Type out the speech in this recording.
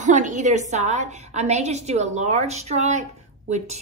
On either side. I may just do a large stripe with